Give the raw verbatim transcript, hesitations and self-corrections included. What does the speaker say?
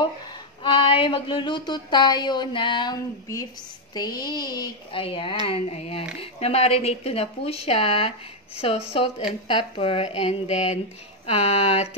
Ay magluluto tayo ng beef steak. Ayan, ayan. Na-marinate ko na po siya. So, salt and pepper, and then uh,